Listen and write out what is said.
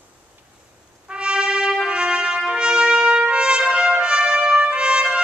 (no speech)